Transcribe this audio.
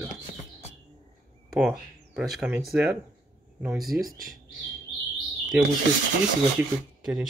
Pó praticamente zero, não existe. Tem alguns resquícios aqui que a gente